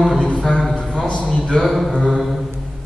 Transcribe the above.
Comme une femme devant son idole.